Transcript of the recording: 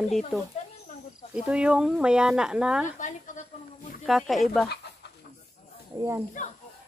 Dito. Ito yung mayana na kakaiba. Ayan.